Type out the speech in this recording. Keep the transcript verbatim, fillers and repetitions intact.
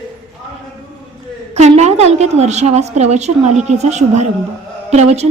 खंडाळा तालुक्यात वर्षावास प्रवचन मालिकेचा शुभारंभ. प्रवचन.